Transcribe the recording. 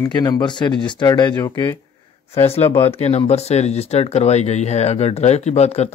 इनके नंबर से रजिस्टर्ड है, जो कि फैसलाबाद के नंबर से रजिस्टर्ड करवाई गई है। अगर ड्राइव की बात करता